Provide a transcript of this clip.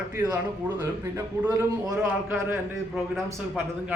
ചെയ്തതാണ് കൂടുതലും. പിന്നെ കൂടുതലും ഓരോ ആൾക്കാർ എന്റെ ഈ പ്രോഗ്രാംസ് പലതും.